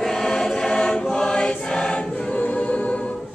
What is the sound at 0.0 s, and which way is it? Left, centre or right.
Choir, centre.